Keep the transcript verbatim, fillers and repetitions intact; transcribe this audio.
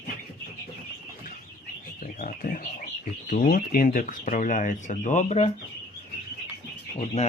Стояти. І тут індик справляється добре. Одне.